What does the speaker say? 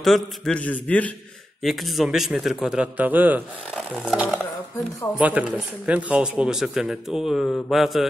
4, 101, 215 метр квадраттагы пентхаус. Батирлер, пентхаус болуп эсептелинет. Баягы.